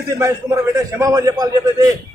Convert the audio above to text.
మహేష్ కుమార్ వెంటనే క్షమాపణ చెప్పాలని చెప్పేసి.